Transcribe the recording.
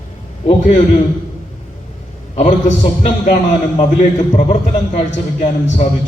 ഒക്കെ ഒരു അവർക്ക് സ്വപ്നം കാണാനും അതിലേക്ക് പ്രവർത്തനം കാഴ്ചവെക്കാനും സാധിച്ചു.